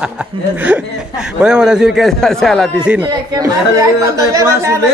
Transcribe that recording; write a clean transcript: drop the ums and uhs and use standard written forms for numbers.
Podemos decir que esa sea la piscina.